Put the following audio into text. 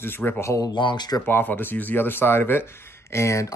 Just rip a whole long strip off. I'll just use the other side of it. And